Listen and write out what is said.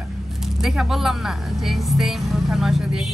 দেখা বললাম না যে সেম বোরখা 900 দিয়ে।